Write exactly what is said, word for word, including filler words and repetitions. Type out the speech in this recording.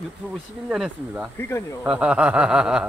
유튜브 십일 년 했습니다. 그러니까요.